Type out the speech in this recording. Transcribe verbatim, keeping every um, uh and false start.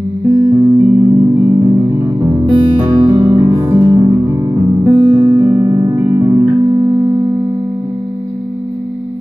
(no speech)